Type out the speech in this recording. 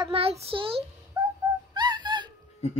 Monkey.